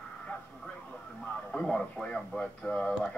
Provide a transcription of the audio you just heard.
Got some great looking models. We want to play them, but like.